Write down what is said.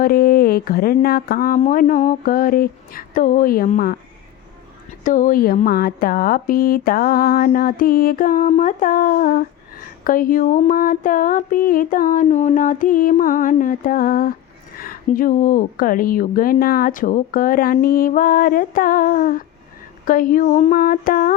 કરે, ઘરના કામ નો કરે, તોય માતા પિતા નથી ગમતા. કહ્યું માતા પિતાનું નથી માનતા. જુઓ કળિયુગના છોકરાની વાર્તા, કહ્યું માતા.